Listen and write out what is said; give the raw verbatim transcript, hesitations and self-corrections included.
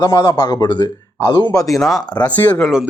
தான் பார்க்கப்படுது. அதுவும் பார்த்தீங்கன்னா ரசிகர்கள் வந்து.